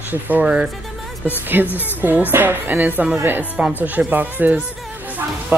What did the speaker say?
For the kids' school stuff, and then some of it is sponsorship boxes.